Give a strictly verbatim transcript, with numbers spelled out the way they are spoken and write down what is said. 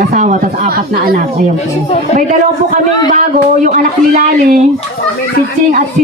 Asawa, tas apat na anak. Ayan po. May dalawa po kaming bago, yung anak ni Lani, si Ching at si